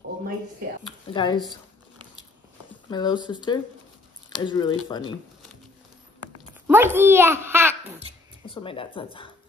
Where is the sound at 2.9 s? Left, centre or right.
Centre.